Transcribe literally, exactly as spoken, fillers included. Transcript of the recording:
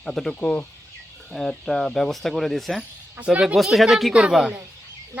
এতটুকু একটা ব্যবস্থা করে দিয়েছে। তবে গোস্তের সাথে কি করবা?